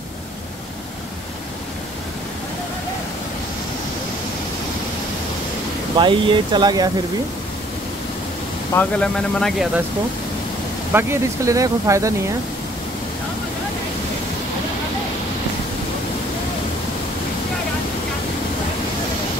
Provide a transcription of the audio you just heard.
भाई ये चला गया फिर भी, पागल है, मैंने मना किया था इसको। बाकी रिस्क लेने का कोई फ़ायदा नहीं है।